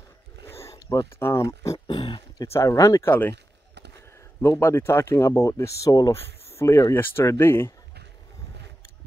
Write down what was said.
But it's ironically, nobody talking about this solar flare yesterday.